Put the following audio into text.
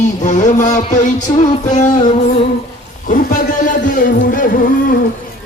దయ మాపై చూపావు, కృపగల దేవుడవు.